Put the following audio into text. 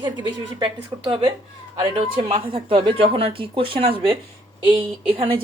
আর কি বেশি বেশি প্র্যাকটিস করতে হবে, আর এটা হচ্ছে মাথায় থাকতে হবে। যখন আর কি কোশ্চেন আসবে, এই এখানে।